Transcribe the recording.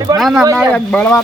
ના ના ના યાર, બળવા.